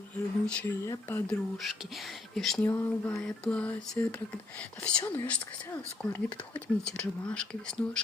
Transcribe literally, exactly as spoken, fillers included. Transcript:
Лучшие подружки, вишневое платье. Да все, ну я же сказала, скоро не підходь мені ці ромашки, веснушки.